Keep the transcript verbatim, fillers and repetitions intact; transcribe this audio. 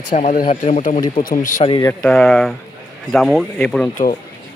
আচ্ছা, আমাদের হাটের মোটামুটি প্রথম সারির একটা দামুর এ পর্যন্ত।